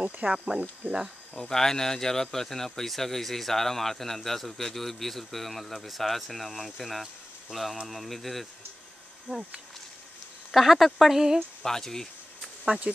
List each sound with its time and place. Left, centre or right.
0.3 s speech: right
1.5 s speech: centre
7.5 s speech: centre
7.9 s speech: centre
9.3 s speech: right
10.5 s speech: centre
11.6 s speech: centre
12.6 s speech: centre